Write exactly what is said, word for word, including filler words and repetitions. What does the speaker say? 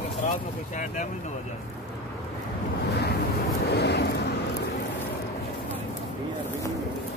खराब ना कोई शायद डैमेज ना हो जाए।